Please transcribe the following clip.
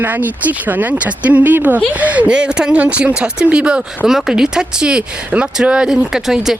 많이 찍혀 난 저스틴 비버. 네, 그렇다면 전 지금 저스틴 비버 음악을 리타치 음악 들어야 되니까 전 이제.